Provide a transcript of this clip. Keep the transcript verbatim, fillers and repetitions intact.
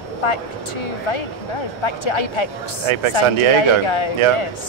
Back to Vegas, no, back to Apex. Apex San Diego. Diego. Yeah. Yes.